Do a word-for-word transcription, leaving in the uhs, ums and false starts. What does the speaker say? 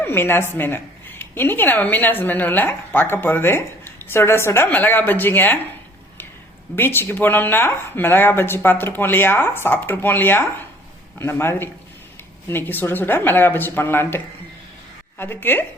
Meena's menu. இன்றைக்கி நம்ம மீனாஸ் மெனுவில் பார்க்க போகிறது சுட சுட மிளகா பஜ்ஜிங்க. பீச்சுக்கு போனோம்னா மிளகா பஜ்ஜி பார்த்துருப்போம் இல்லையா, சாப்பிட்ருப்போம் இல்லையா? அந்த மாதிரி இன்னைக்கு சுட சுட மிளகா பஜ்ஜி பண்ணலான்ட்டு. அதுக்கு.